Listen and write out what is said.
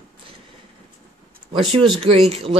Well, she was Greek.